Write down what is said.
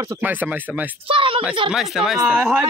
মারিস মারিস মারিস মারিস মারিস। হায়।